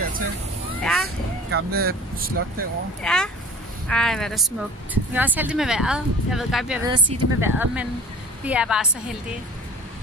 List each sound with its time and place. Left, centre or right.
0.8 s honk: centre
1.5 s speech: right
3.0 s speech: centre